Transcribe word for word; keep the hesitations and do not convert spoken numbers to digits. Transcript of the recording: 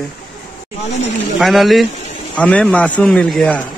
Finally हमें मासूम मिल गया।